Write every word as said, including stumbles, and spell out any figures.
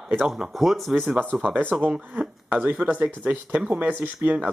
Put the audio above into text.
Jetzt auch noch kurz ein bisschen was zur Verbesserung. Also ich würde das Deck tatsächlich tempomäßig spielen. Also